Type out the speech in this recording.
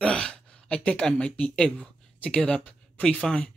Ugh, I think I might be able to get up pretty fine.